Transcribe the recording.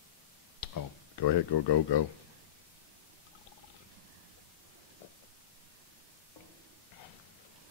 Oh, go ahead, go, go, go.